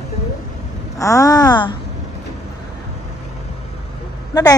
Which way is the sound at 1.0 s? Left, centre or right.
Centre.